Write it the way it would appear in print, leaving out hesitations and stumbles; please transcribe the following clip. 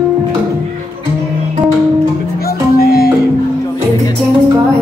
You could turn this boy.